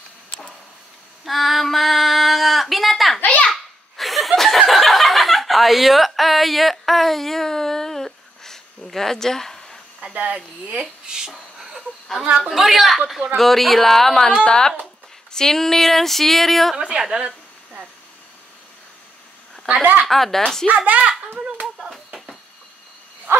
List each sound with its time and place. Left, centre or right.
1.2 s female singing: centre
3.9 s laughter: centre
4.4 s chuckle: centre
10.1 s speech: right
10.8 s a sound: centre
11.5 s a sound: centre
12.4 s speech: centre
14.4 s speech: centre
16.7 s a woman's voice: right
20.1 s speech: centre
20.6 s speech: right
21.9 s a sound: centre